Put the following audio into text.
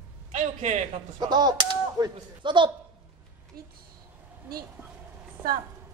はい、オッケー、カットします。カット。スタート。 1、2、3。